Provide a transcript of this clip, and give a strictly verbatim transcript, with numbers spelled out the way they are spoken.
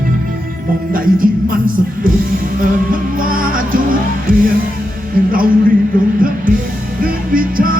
มองใดที่มันสะดุดเอิญมันว่าจุดเปลี่ยนให้เรารีบลงทะเบียนเรียนวิชา